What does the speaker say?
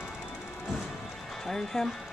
Iron Cam.